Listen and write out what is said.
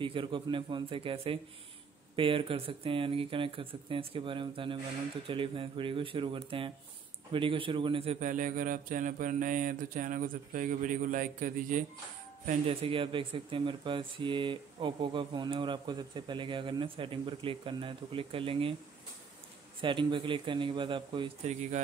Speaker को अपने phone से कैसे पेयर कर सकते हैं यानी कि कनेक्ट कर सकते हैं, इसके बारे में बताने वाला हूँ। तो चलिए फ्रेंड्स, वीडियो को शुरू करते हैं। वीडियो को शुरू करने से पहले अगर आप चैनल पर नए हैं तो चैनल को सब्सक्राइब कर वीडियो को लाइक कर दीजिए। फ्रेंड, जैसे कि आप देख सकते हैं मेरे पास ये ओप्पो का फ़ोन है और आपको सबसे पहले क्या करना है, सेटिंग पर क्लिक करना है। तो क्लिक कर लेंगे। सेटिंग पर क्लिक करने के बाद आपको इस तरीके का